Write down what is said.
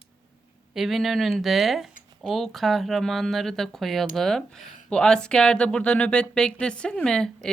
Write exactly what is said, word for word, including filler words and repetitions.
Evin önünde o kahramanları da koyalım. Bu asker de burada nöbet beklesin mi?